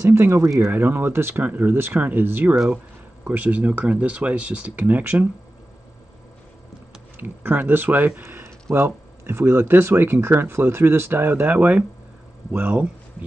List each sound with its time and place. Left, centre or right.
0.1 s speech: right
7.2 s speech: right
8.2 s a sound: right
8.7 s speech: right